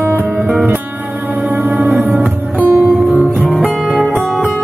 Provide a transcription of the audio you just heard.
(no speech)